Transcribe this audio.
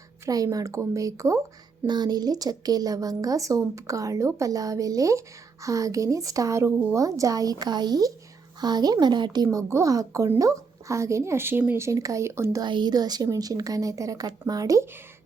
Fry ಮಾಡ್ಕೊಬೇಕು. ನಾನಿಲ್ಲಿ ಚಕ್ಕೆ, ಲವಂಗ, ಸೋಂಪು ಕಾಳು, ಪಲಾವ್ ಎಲೆ, ಹಾಗೆಯೇ ಸ್ಟಾರ್ ಹೂವು, ಜಾಯಿಕಾಯಿ, ಹಾಗೆ ಮರಾಠಿ ಮೊಗ್ಗು ಹಾಕ್ಕೊಂಡು, ಹಾಗೆಯೇ ಹಸಿಮೆಣ್ಸಿನ್ಕಾಯಿ ಒಂದು 5 ಹಸಿಮೆಣ್ಸಿನ್ಕಾಯಿನ ಈ ಥರ ಕಟ್ ಮಾಡಿ.